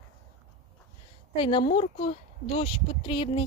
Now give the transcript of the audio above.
Та й на моркву дощ потрібний.